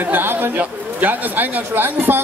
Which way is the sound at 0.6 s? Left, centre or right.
Right.